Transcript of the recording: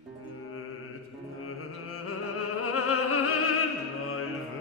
(no speech)